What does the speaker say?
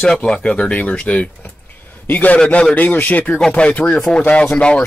Up like other dealers do. You go to another dealership, you're going to pay $3,000 or $4,000.